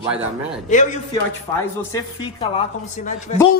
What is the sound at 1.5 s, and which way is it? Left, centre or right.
Speech, centre.